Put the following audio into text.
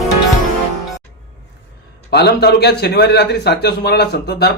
पालम तालुक्यात शनिवारी रात्री 7च्या सुमाराला संततधार.